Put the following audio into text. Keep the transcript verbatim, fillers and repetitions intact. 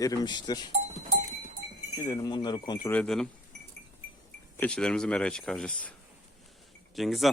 Erimiştir. Gidelim onları kontrol edelim. Keçilerimizi meraya çıkaracağız. Cengizhan.